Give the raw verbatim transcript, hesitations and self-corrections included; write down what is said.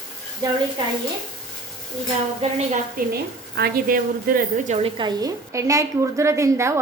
ಜವಳಿಕಾಯಿ ಈಗ ಒಗ್ಗರಣೆಗೆ ಹಾಕ್ತೀನಿ. ಆಗಿದೆ ಹುರಿದಿರೋದು ಜವಳಿಕಾಯಿ. ಎಣ್ಣೆ ಹಾಕಿ ಹುರಿದಿರೋದ್ರಿಂದ.